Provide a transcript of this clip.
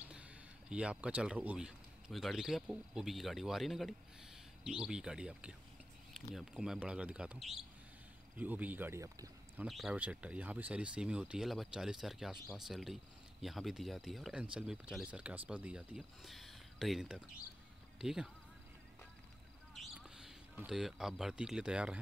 ये आपका चल रहा है ओबी, वही गाड़ी दिख रही है आपको, ओबी की गाड़ी, वो आ रही है ना गाड़ी, ये ओबी की गाड़ी आपकी। ये आपको मैं बड़ा कर दिखाता हूँ, ये ओबी की गाड़ी आपकी है ना, प्राइवेट सेक्टर। यहाँ भी सैलरी सेम ही होती है, लगभग 40,000 के आसपास सैलरी यहाँ भी दी जाती है और एनसेल में भी 40,000 के आसपास दी जाती है ट्रेनिंग तक, ठीक है। तो ये आप भर्ती के लिए तैयार रहें।